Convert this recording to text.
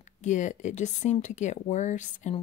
get, it just seemed to get worse and